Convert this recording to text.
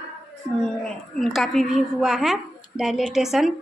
काफ़ी भी हुआ है डायलेटेशन।